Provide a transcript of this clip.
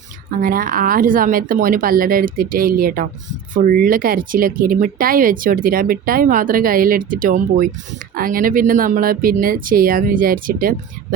അങ്ങനെ ആ ഒരു സമയത്ത് മോന് പല്ലട എടുത്തിട്ടേ ഇല്ല കേട്ടോ. ഫുള്ള് കരച്ചിലൊക്കെ. ഇനി മിഠായി വെച്ച് കൊടുത്തിട്ട് ആ മിഠായി മാത്രം കയ്യിലെടുത്തിട്ട് ഓൻ പോയി. അങ്ങനെ പിന്നെ നമ്മൾ പിന്നെ ചെയ്യാമെന്ന് വിചാരിച്ചിട്ട്.